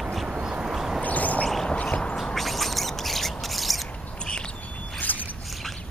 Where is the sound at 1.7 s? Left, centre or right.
Left.